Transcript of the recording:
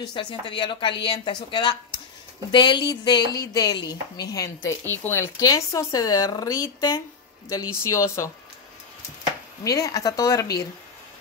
Y usted al siguiente día lo calienta. Eso queda deli, deli, deli, mi gente. Y con el queso se derrite delicioso. Mire, hasta todo hervir.